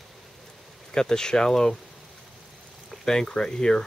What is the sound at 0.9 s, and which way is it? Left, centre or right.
Speech, centre.